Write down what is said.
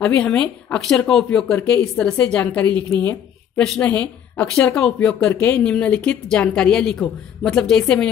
अभी हमें अक्षर का उपयोग करके इस तरह से जानकारी लिखनी है। प्रश्न है, अक्षर का उपयोग करके निम्नलिखित जानकारियाँ लिखो। मतलब जैसे मैंने।